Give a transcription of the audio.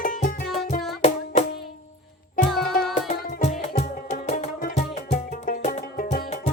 টাকা পন্থে।